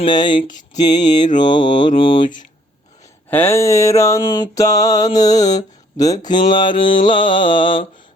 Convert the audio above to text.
Mektir oruç. Her an tanıdıklarla.